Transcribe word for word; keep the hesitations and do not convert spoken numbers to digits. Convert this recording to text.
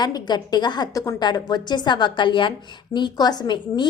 గట్టిగా హత్తుకుంటాడు. వచ్చేసావా కళ్యాణ్, నీకోసమే నీ.